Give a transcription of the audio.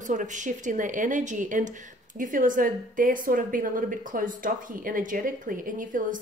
Sort of shift in their energy, and you feel as though they're sort of been a little bit closed off here energetically, and you feel as